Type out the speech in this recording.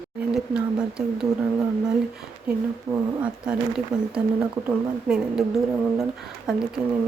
ఎందుకు నా భర్తకు దూరంగా ఉండాలి? నేను అత్తారింటికి వెళ్తాను. నా కుటుంబానికి నేను ఎందుకు దూరంగా ఉండాలి? అందుకే నేను.